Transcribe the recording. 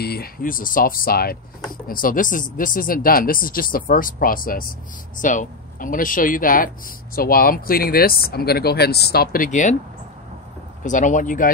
Use the soft side. And so this isn't done. This is just the first process. So I'm going to show you that. So while I'm cleaning this, I'm going to go ahead and stop it again because I don't want you guys